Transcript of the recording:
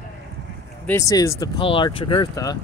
This is the Paul R. Tregurtha.